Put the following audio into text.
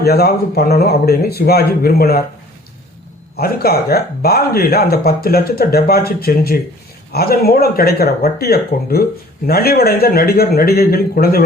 ஏதாவது பண்ணணும் அப்படின்னு சிவாஜி விரும்பினார். அதுக்காக பாங்கியில் அந்த 10 லட்சத்தை டெபாசிட் செஞ்சு அதன் மூலம் கிடைக்கிற வட்டியை கொண்டு நலிவடைந்த நடிகர் நடிகைகளின் குழந்தை.